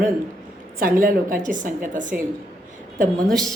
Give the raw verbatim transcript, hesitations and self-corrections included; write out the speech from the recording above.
म्हणून चांगल्या लोकांची संगत असेल तर मनुष्य.